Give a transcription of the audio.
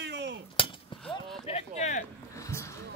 Pięknie!